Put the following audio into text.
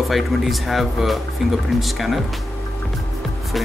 i20s have a fingerprint scanner. For